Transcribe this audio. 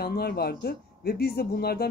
Vardı ve biz de bunlardan.